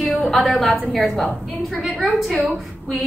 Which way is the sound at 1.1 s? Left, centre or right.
Centre.